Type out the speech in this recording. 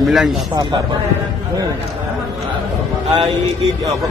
Mélange.